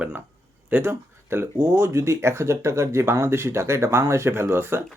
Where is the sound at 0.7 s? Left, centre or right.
Right.